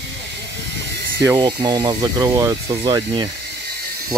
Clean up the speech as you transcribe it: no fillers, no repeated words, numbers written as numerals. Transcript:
Все окна у нас закрываются задние.